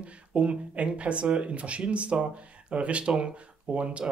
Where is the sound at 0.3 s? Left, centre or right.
Right.